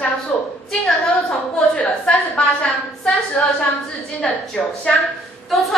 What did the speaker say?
乡数，进港乡数从过去的38乡、32乡至今的9乡，多出。